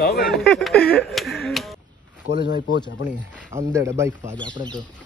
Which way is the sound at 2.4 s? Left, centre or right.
Left.